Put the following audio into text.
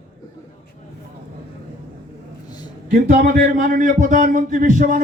কিন্তু আমাদের মাননীয় প্রধানমন্ত্রী বিশ্বমানব।